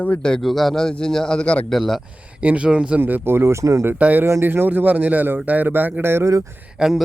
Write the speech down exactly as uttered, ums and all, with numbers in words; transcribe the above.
വിട്ടേക്കൂ. കാരണം എന്ന് വെച്ച് കഴിഞ്ഞാൽ അത് കറക്റ്റ് അല്ല. ഇൻഷുറൻസ് ഉണ്ട്, പൊല്യൂഷൻ ഉണ്ട്. ടയർ കണ്ടീഷനെ കുറിച്ച് പറഞ്ഞില്ലല്ലോ. Tyre, back tyre ഒരു എൺപത്.